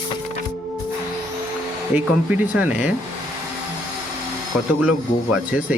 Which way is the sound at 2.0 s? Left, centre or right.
Centre.